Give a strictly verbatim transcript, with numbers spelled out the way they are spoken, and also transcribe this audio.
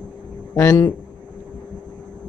And.